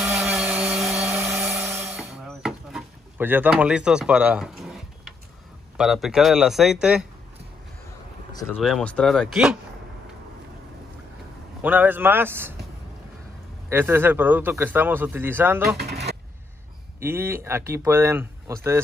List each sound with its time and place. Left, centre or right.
0.0 s helicopter: centre
5.8 s speech: centre
8.3 s a sound: centre
8.5 s speech: centre
11.6 s speech: centre
13.7 s speech: centre
15.8 s vehicle: right
17.0 s speech: centre